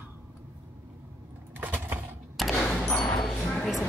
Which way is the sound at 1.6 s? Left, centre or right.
Right.